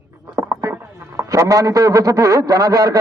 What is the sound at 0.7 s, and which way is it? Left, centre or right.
A man's voice, right.